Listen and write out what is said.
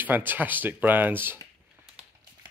Fantastic brands.